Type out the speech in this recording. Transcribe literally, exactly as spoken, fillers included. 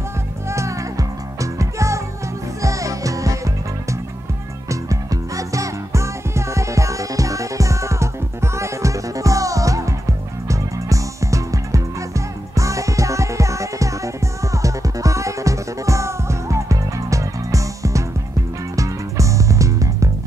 Go and say it. I said, I, I, I, I, I, Irish war. I said, I, I, I, I, I, Irish war.